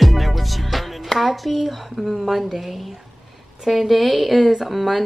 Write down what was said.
Happy Monday. Today is Monday.